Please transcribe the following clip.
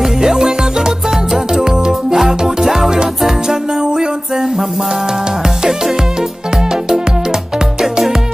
Ewena swa ku tsandza ntombi, a ku dyawi yo ntsena, xana u yo ntsena mama. Kete, kete.